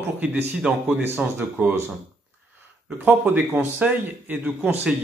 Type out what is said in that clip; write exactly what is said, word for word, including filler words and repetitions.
Pour qu'ils décident en connaissance de cause. Le propre des conseils est de conseiller.